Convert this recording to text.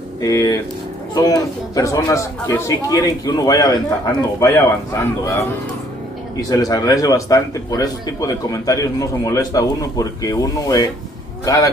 Son personas que sí quieren que uno vaya aventajando, vaya avanzando, ¿verdad? Y se les agradece bastante por esos tipos de comentarios. No se molesta uno porque uno cada